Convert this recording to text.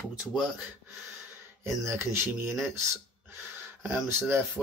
To work in the consumer units. So therefore